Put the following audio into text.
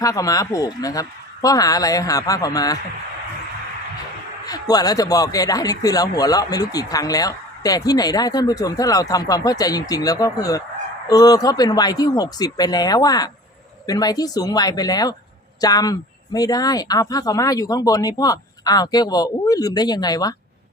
ผ้าขาวม้าผูกนะครับพ่อหาอะไรหาผ้าขาวม้า กว่าเราจะบอกแกได้นี่คือเราหัวเราะไม่รู้กี่ครั้งแล้ว แต่ที่ไหนได้ท่านผู้ชมถ้าเราทำความเข้าใจจริง ๆ แล้วก็คือ เออเขาเป็นวัยที่60ไปแล้วอะ เป็นวัยที่สูงวัยไปแล้วจำไม่ได้เอาผ้าขาวม้าอยู่ข้างบนนี่พ่ออ้าวแกก็บอกอุ้ยลืมได้ยังไงวะ